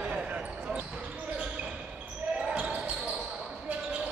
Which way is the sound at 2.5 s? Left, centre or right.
Right.